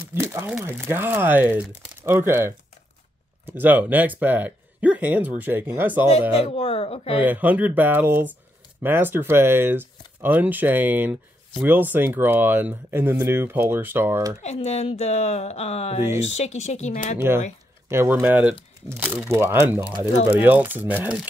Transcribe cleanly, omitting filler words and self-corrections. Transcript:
You, oh my god. Okay. So, next pack. Your hands were shaking. I saw that. They were. Okay. Okay, 100 Battles, Master Phase, Unchain, Wheel Synchron, and then the new Polar Star. And then the Shaky Shaky Mad Boy. Yeah, we're mad at... Well, I'm not. Everybody else is mad at